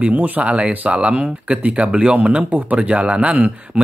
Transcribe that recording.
Musa alaihissalam ketika beliau menempuh perjalanan.